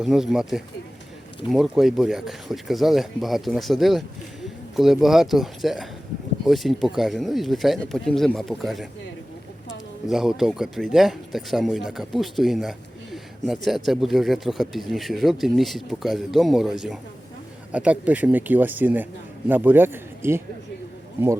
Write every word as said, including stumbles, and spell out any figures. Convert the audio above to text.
Прогноз мати морква і буряк. Хоч казали, багато насадили. Коли багато, це осінь покаже. Ну і, звичайно, потім зима покаже. Заготовка прийде, так само і на капусту, і на, на це. Це буде вже трохи пізніше. Жовтень місяць покаже до морозів. А так пишемо, які у вас ціни на буряк і моркву.